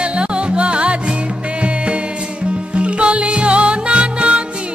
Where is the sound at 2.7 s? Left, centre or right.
Right.